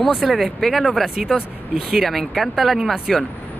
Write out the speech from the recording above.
Cómo se le despegan los bracitos y gira, me encanta la animación.